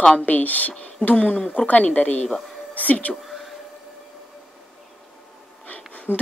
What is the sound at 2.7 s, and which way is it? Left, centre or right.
Speech, left.